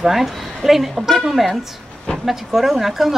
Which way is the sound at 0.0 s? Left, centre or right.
Centre.